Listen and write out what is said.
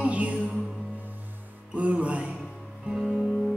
You were right.